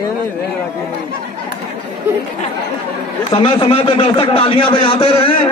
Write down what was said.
समय समय पर दर्शक तालियां बजाते रहें।